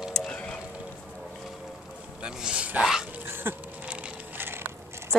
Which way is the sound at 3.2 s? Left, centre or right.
Right.